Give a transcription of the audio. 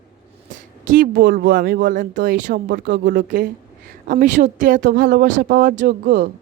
কি বলবো আমি বলেন তো এই সম্পর্কগুলোকে? আমি সত্যি এত ভালোবাসা পাওয়ার যোগ্য?